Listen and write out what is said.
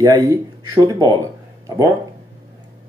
E aí, show de bola, tá bom?